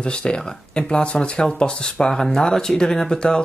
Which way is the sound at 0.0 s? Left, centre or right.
Left.